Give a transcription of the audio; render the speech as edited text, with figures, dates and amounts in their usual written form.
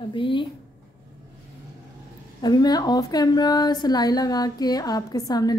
अभी मैं of camera सिलाई लगा के आपके सामने।